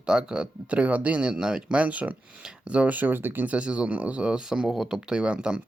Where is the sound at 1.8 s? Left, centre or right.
Right.